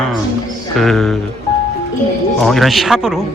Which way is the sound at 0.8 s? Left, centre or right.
Centre.